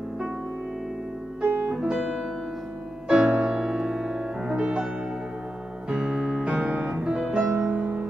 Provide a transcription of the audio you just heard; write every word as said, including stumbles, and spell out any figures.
(no speech)